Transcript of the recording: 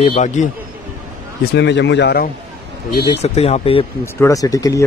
ये बागी, इसमें मैं जम्मू जा रहा हूँ। तो ये देख सकते हो यहाँ पे ये डोडा सिटी के लिए।